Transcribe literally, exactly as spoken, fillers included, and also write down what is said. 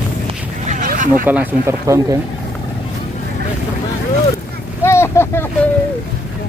Semoga langsung terbang, geng.